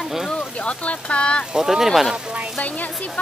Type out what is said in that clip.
Dulu di outlet, Pak. Outletnya di mana? Banyak sih, Pak.